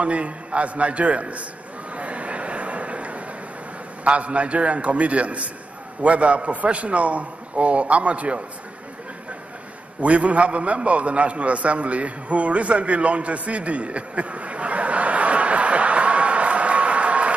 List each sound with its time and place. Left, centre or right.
0.0 s a man's voice: right
2.0 s a sound: right
4.0 s a man's voice: right
10.0 s a man's voice: right